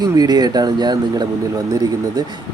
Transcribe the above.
Video ആയിട്ടാണ് ഞാൻ നിങ്ങളുടെ മുന്നിൽ വന്നിരിക്കുന്നത്.